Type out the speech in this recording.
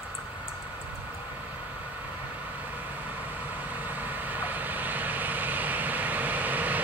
(no speech)